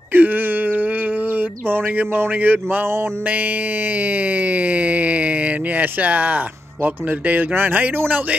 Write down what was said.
Good morning, good morning, good morning. Yes, welcome to the Daily Grind. How you doing out there?